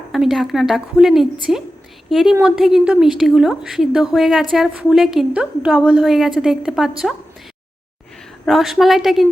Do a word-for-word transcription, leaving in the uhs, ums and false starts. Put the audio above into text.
আমি ঢাকনাটা খুলে নিচ্ছি। এরই মধ্যে কিন্তু মিষ্টিগুলো সিদ্ধ হয়ে গেছে আর ফুলে কিন্তু ডবল হয়ে গেছে, দেখতে পাচ্ছ। রসমালাইটা কিন্তু।